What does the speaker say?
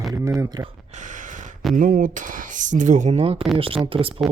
гальмівний напряг. Ну от, з двигуна, звісно, 3,5.